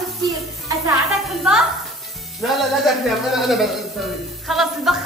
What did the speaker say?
كثير، أساعدك في البخ؟ لا لا لا تاكلي، أنا بسوي. خلص البخ.